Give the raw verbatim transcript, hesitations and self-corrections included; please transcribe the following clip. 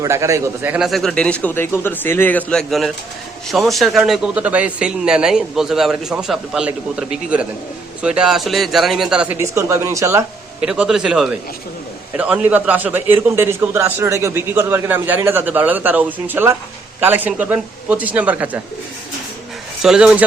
ডাকাডাকি করতেছে। এখানে আছে একজন ডেনিশ কবুতর, এই কবুতর সেল হয়ে গেছিল একজনের সমস্যার কারণে এই কবুতরটা ভাই সেল নেয় নাই, বলছে ভাই আমার একটু সমস্যা, আপনি পারলে একটু কবুতর বিক্রি করে দেন। সো এটা আসলে যারা নেবেন তারা আজকে ডিসকাউন্ট পাবেন ইনশাল্লাহ। এটা কত সেল হবে? এটা অনলি মাত্র আটশো। ভাই এরকম ডেনিশ কবুতর আটশো টাকা কেউ বিক্রি করতে পারে কিনা আমি জানি না, যাদের ভালো লাগে তারা অবশ্যই ইনশাল্লাহ কালেকশন করবেন। পঁচিশ নাম্বার খাঁচা চলে যাবো ইনশাল্লাহ।